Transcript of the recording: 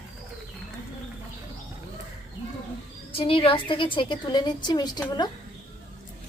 চিনির রস থেকে ছেঁকে তুলে নিচ্ছি মিষ্টিগুলো।